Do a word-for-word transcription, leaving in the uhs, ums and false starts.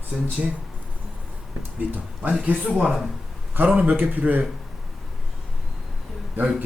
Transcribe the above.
센티미터. 만약 개수 구하라면 가로는 몇 개 필요해요? 열 개.